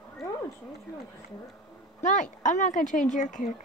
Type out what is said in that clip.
No, change my character. I'm not gonna change your character.